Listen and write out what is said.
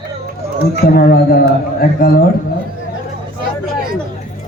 ಉತ್ತಮವಾದ ಎಕ್ಕಲೋಡ್.